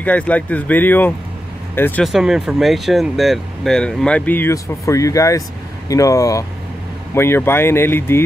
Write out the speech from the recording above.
You guys like this video? It's just some information that might be useful for you guys, you know, when you're buying LEDs.